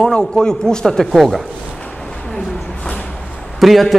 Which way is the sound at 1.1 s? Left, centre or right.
Centre.